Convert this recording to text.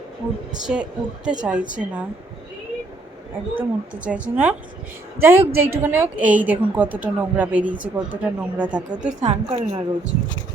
উঠতে চাইছে না, একদম উঠতে চাইছে না। যাই হোক, যেইটুকুনি হোক, এই দেখুন কতটা নোংরা বেরিয়েছে, কতটা নোংরা থাকে। ও তো স্নান করে না রোজ।